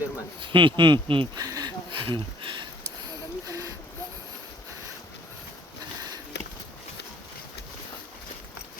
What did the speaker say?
Chairman.